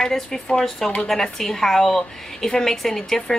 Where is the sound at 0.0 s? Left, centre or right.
Centre.